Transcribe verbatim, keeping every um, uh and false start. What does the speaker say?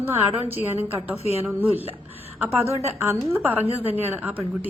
ഒന്നും add on ചെയ്യാനും cut off ചെയ്യാനും ഒന്നുമില്ല. അപ്പം അതുകൊണ്ട് അന്ന് പറഞ്ഞത് തന്നെയാണ് ആ പെൺകുട്ടി.